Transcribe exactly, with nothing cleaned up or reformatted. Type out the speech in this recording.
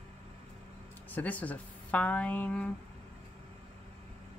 So this was a fine